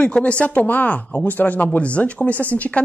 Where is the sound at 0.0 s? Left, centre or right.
Left.